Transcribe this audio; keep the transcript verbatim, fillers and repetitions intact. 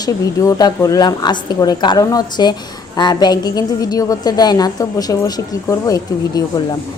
ভিডিওটা করলাম আস্তে করে, কারণ হচ্ছে ব্যাংকে কিন্তু ভিডিও করতে দেয় না, তো বসে বসে কি করব, একটু ভিডিও করলাম।